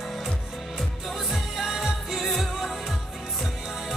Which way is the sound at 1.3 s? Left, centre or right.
Centre.